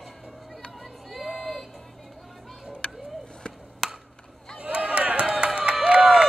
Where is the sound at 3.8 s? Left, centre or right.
Centre.